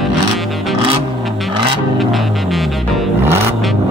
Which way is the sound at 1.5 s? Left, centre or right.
Centre.